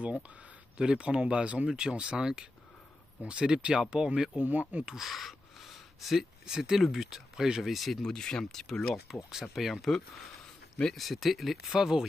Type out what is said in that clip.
De les prendre en base, en multi en 5. Bon, c'est des petits rapports, mais au moins on touche. C'était le but. Après, j'avais essayé de modifier un petit peu l'ordre pour que ça paye un peu. Mais c'était les favoris.